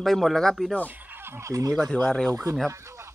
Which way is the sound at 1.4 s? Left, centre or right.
Right.